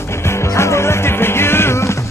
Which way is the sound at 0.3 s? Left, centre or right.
Left.